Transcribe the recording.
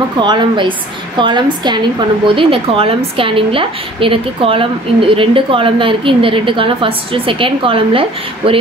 காலம் வைஸ் காலம் ஸ்கேனிங் பண்ணும்போது இந்த காலம் ஸ்கேனிங்கில் எனக்கு காலம் இந்த ரெண்டு காலம் தான் இருக்குது. இந்த ரெண்டு காலம் ஃபஸ்ட்டு செகண்ட் காலமில் ஒரே.